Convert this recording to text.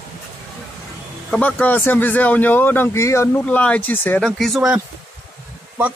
Các bác xem video nhớ đăng ký, ấn nút like, chia sẻ, đăng ký giúp em. Bác.